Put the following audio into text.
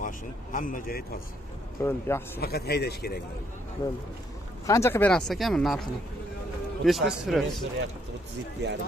Mashina hamma joyi toza. Bo'ldi, yaxshi. Faqat haydash kerak. Bo'ldi. Qancha qilib berasiz aka buni narxini? Nechi pul so'rayapsiz? So'rayapti 37,5.